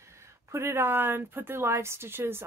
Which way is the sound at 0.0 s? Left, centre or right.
Right.